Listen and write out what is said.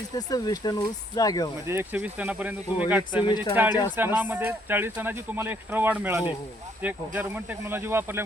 ते 26 टन ऊस जागेवर. म्हणजे 120 टनापर्यंत तुम्ही काढताय, म्हणजे 120 टनाच्या 40 टनामध्ये 40 टनाची तुम्हाला एक्स्ट्रा वाढ मिळाली. हो. ते जर्मन टेक्नॉलॉजी वापरल्या.